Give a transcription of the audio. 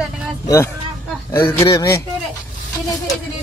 Es krim nih. Sini, sini, sini.